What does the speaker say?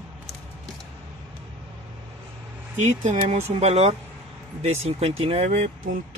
Y tenemos un valor de 59.